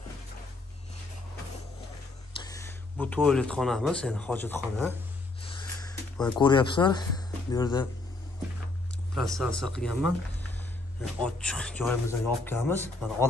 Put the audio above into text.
Bu tualet xonamiz, ya'ni hojatxona. Mana ko'ryapsizlar, bu yerda пространство qilganman. Ochiq joyimizdan yopganmiz. Mana.